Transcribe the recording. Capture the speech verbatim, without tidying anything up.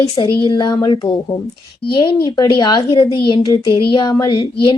சரியில்லாமல் போகும். ஏன் இப்படி ஆகிறது என்று தெரியாமல் என்.